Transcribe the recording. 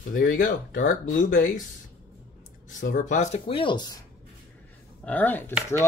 So there you go, dark blue base, silver plastic wheels. All right, just drill